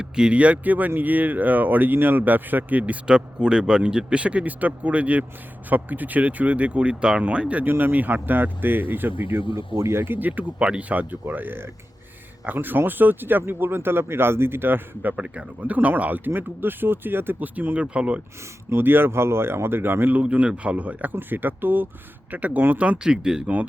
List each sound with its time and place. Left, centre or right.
0.0 s speech: centre
7.6 s speech: right
9.7 s speech: right
15.1 s speech: right
18.7 s speech: right
20.2 s speech: right